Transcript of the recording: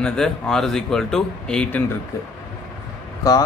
என்னது? R is equal to 8ன்னு இருக்குது.